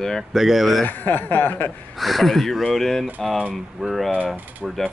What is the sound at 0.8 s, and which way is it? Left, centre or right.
Speech, left.